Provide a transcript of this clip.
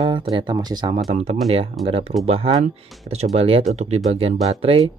Ternyata masih sama teman-teman ya, nggak ada perubahan. Kita coba lihat untuk di bagian baterai.